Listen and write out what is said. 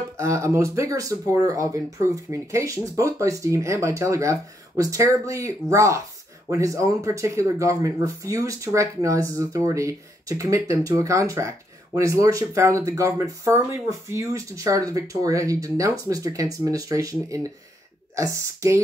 A most vigorous supporter of improved communications, both by steam and by telegraph, was terribly wroth when his own particular government refused to recognize his authority to commit them to a contract. When his lordship found that the government firmly refused to charter the Victoria, he denounced Mr. Kent's administration in a scathing